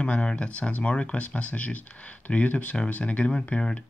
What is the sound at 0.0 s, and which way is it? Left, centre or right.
Speech, left.